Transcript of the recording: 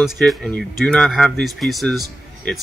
Kit and you do not have these pieces, it's